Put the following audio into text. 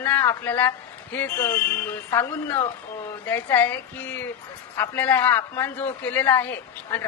आपल्याला हे सांगून द्यायचं आहे की आपल्याला हा अपमान जो केलेला आहे आणि.